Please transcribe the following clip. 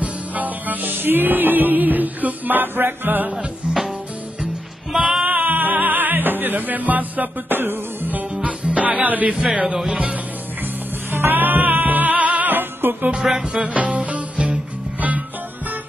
She cooked my breakfast, my dinner and my supper too. I gotta be fair though, you know. I'll cook a breakfast.